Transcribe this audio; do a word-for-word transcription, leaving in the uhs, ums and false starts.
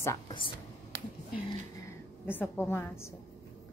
Socks. Gusto pumasok.